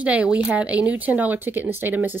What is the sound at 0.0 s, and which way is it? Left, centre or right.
Speech, centre.